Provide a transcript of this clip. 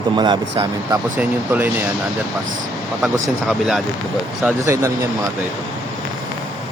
Ito malapit sa amin. Tapos yan yung tulay na yan, underpass. Patagos yan sa kabila dito. Sa other side na rin yan mga dre ito.